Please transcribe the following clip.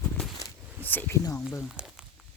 ใส่พี่น้องเบิ่ง